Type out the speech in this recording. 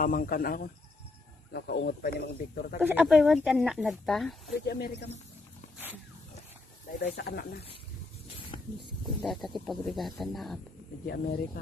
Amang kan ako. Nakaungot pa ni Mang Victor. Kasi apay wan ti anak nagta. Ay, di Amerika, ma'am. Bye-bye sa anak na. Diyos ko, data ti pagrigatan na, apo. Di Amerika.